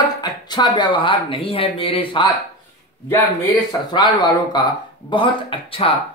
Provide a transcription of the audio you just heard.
अच्छा व्यवहार नहीं है मेरे साथ, या मेरे ससुराल वालों का बहुत अच्छा।